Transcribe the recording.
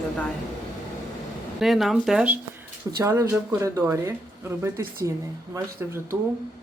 Виглядає. Вони нам теж почали вже в коридорі робити стіни. Бачите, вже ту.